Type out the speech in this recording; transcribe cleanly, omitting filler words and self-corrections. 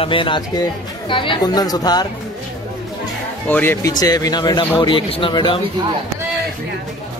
Main आज के कुंदन सुथार और ये पीछे मीना मैडम और ये कृष्णा मैडम।